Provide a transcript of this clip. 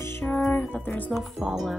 Sure that there's no fallout.